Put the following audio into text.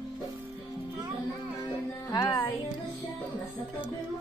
Hi!